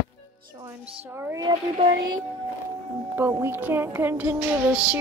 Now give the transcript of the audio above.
So I'm sorry, everybody, but we can't continue this series.